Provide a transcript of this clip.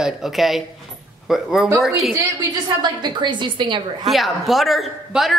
Okay? We're working. But we just had like the craziest thing ever happen. Yeah, butter. Butter.